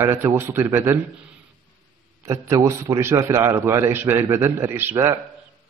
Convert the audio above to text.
على توسط البدل التوسط والإشباع في العارض، وعلى إشباع البدل الإشباع.